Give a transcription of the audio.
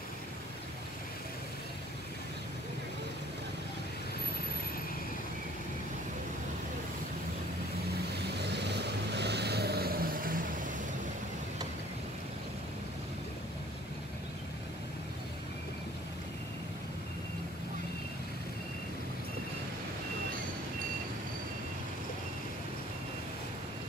(no speech)